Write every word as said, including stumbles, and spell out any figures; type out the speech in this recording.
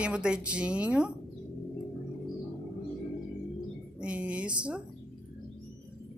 O dedinho. Isso.